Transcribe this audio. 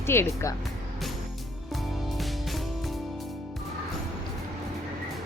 എടുക്കുക.